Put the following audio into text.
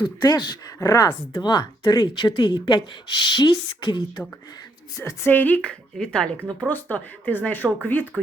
Тут теж раз, два, три, чотири, п'ять, шість квіток. Цей рік, Віталік, ну просто ти знайшов квітку.